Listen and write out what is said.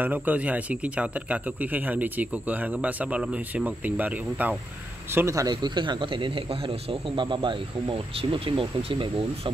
Động cơ Duy Hải xin kính chào tất cả các quý khách hàng. Địa chỉ của cửa hàng ở 3 xã Bảo Lâm, huyện Xuyên Mộc, tỉnh Bà Rịa Vũng Tàu. Số điện thoại để quý khách hàng có thể liên hệ qua hai đầu số 0337 01 9191 0974.